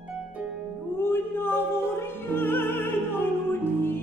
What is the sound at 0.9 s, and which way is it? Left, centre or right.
Opera, left.